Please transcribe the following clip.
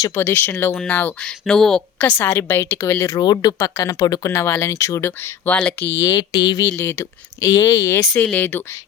పొజిషన్లో ఉన్నావు. నువ్వు ఒక్కసారి బయటికి వెళ్ళి రోడ్డు పక్కన పడుకున్న వాళ్ళని చూడు. వాళ్ళకి ఏ టీవీ లేదు, ఏ ఏసీ లేదు.